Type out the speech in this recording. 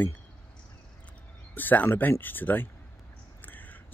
Sat on a bench today.